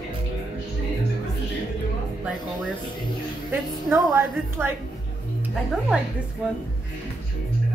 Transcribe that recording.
Like always. It's no, it's like I don't like this one.